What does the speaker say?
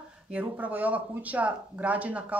jer upravo je ova kuća građena kao